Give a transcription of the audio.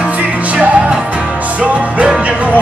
Teacher, something you.